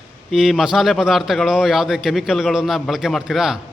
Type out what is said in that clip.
ಈ ಮಸಾಲೆ ಪದಾರ್ಥಗಳು, ಯಾವುದೇ ಕೆಮಿಕಲ್ಗಳನ್ನು ಬಳಕೆ ಮಾಡ್ತೀರಾ?